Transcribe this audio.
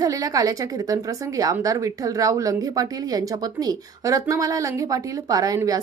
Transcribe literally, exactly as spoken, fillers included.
झालेल्या काल्याच्या कीर्तन प्रसंगी आमदार विठ्ठलराव लंघे पाटील यांच्या पत्नी रत्नमाला लंघे पाटील, पारायण व्यास.